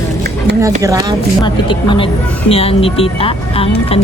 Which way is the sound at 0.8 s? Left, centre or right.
Centre.